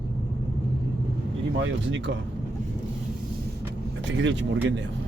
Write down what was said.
일이 많이 없으니까 어떻게 될지 모르겠네요.